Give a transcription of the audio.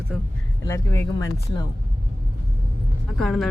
എല്ലാവർക്കും വേഗം മനസ്സിലാവും. ആ കാണുന്ന.